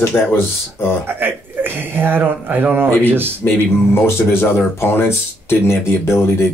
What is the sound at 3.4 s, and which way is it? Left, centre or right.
Speech, left.